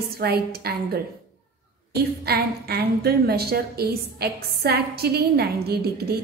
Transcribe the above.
Right angle. If an angle measure is exactly 90 degree,